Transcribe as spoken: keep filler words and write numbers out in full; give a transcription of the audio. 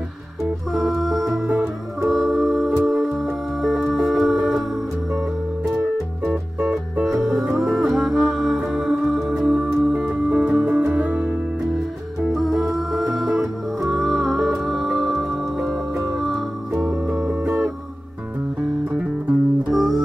Ooh, ooh, ooh, ooh.